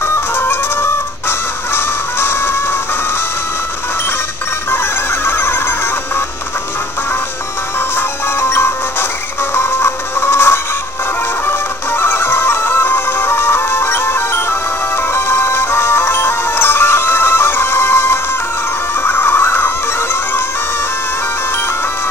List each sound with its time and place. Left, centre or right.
0.0 s music: left
4.6 s music: left
7.9 s music: left